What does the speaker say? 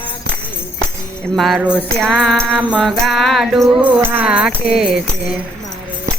મારો શ્યામ ગાડું હાકે છે. મારો.